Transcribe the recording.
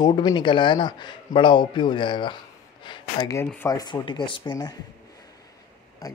Suit भी निकल आया ना, बड़ा ओपी हो जाएगा। अगेन 540 का स्पिन है।